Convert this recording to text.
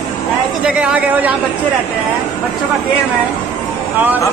ऐसी जगह आ गए हो जहाँ बच्चे रहते हैं, बच्चों का गेम है। और।